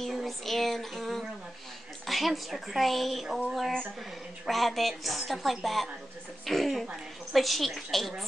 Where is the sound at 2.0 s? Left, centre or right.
Centre.